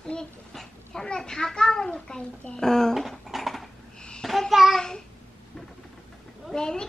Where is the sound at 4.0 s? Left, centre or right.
Centre.